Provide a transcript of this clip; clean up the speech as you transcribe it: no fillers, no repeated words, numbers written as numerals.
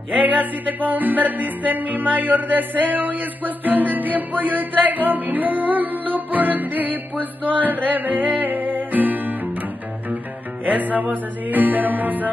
Llegas y te convertiste en mi mayor deseo y es cuestión de tiempo y hoy traigo mi mundo por ti puesto al revés. Esa vocecita hermosa.